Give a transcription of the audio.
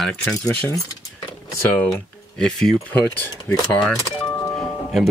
Transmission. So if you put the car in